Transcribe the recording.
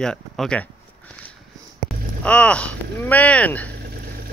Yeah, okay. Oh, man!